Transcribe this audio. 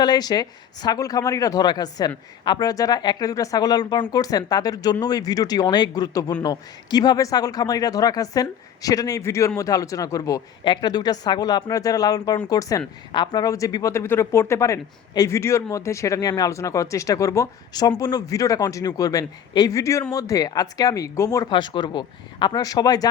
এসে ছাগল খামারিরা ধরা খাচ্ছেন। আপনারা যারা একটা দুটো ছাগল লালন পালন করছেন তাদের জন্য এই ভিডিওটি অনেক গুরুত্বপূর্ণ। কিভাবে ছাগল খামারিরা ধরা খাচ্ছেন সেটা নিয়ে এই ভিডিওর মধ্যে আলোচনা করব। একটা দুইটা ছাগল আপনারা যারা লালন পালন করছেন আপনারাও যে বিপদের ভিতরে পড়তে পারেন এই ভিডিওর মধ্যে সেটা নিয়ে আমি আলোচনা করার চেষ্টা করব। সম্পূর্ণ ভিডিওটা কন্টিনিউ করবেন। এই ভিডিওর মধ্যে আজকে আমি গোমর ফাঁস করব। আপনারা সবাই।